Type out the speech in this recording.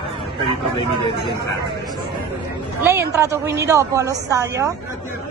Per i problemi di entrata. Lei è entrato quindi dopo allo stadio?